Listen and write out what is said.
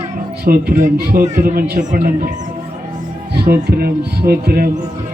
స్తోత్రం స్తోత్రం అని చెప్పండి అందరూ. స్తోత్రం స్తోత్రం.